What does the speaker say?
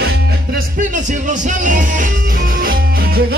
Entre Espinas y Rosales.